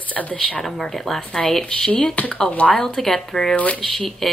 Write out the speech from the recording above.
Of the shadow market last night. She took a while to get through. She